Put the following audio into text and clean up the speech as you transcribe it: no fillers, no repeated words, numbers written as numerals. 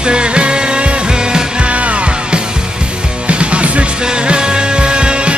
Now, 16.